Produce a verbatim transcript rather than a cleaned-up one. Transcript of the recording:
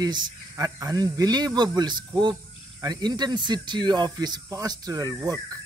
Is an unbelievable scope and intensity of his pastoral work.